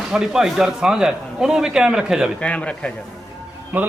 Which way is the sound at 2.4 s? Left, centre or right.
Centre.